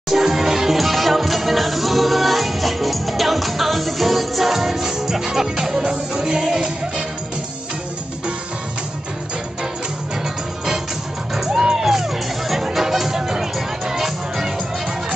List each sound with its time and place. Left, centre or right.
0.1 s music: centre
11.3 s music: centre